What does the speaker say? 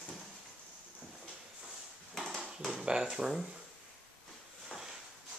This is the bathroom.